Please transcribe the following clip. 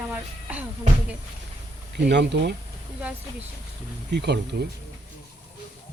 আমার ওখান থেকে। কি নাম তোমার? জয়শ্রী বিশ্বাস। কি করো তুমি?